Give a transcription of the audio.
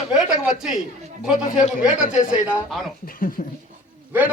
వేటకు వచ్చి కొంతసేపు వేట చేసైనా. అవును. వేట.